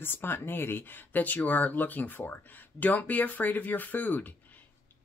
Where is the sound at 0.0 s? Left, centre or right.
Left.